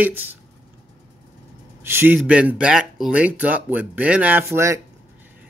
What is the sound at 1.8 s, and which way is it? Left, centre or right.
Speech, centre.